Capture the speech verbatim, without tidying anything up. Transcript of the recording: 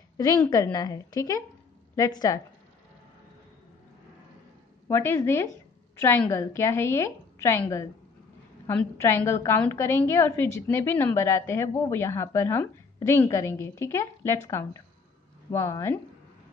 Ring करना है, ठीक है। Let's start. What is this? Triangle. क्या है ये? ट्रायंगल। हम ट्रायंगल काउंट करेंगे और फिर जितने भी नंबर आते हैं वो यहाँ पर हम रिंग करेंगे, ठीक है। Let's count. One.